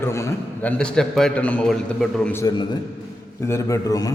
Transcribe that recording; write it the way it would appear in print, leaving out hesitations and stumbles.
ബെഡ്റൂമാണ്. രണ്ട് സ്റ്റെപ്പായിട്ടാണ് മുകളിലത്തെ ബെഡ്റൂംസ് വരുന്നത്. ഇതൊരു ബെഡ്റൂം.